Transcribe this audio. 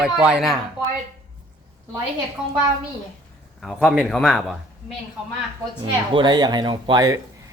ปอยๆนะ ปอย ร้อยเห็ดของบ้าวมี่ เอาคอมเมนต์เข้ามาบ่ เม่นเขามากกดแชร์ ผู้ใดอยากให้น้องปอย